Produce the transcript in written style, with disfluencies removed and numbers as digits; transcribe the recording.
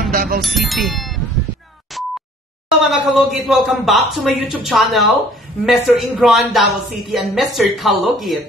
Davao City. Hello mga kalugit, welcome back to my YouTube channel, Mr. Ingrown Davao City and Mr. Kalugit.